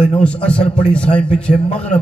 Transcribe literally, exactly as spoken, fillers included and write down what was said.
उस असर पढ़ी साईं पिछे मगरब।